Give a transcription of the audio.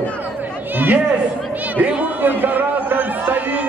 Есть и будет гарантом стабильности.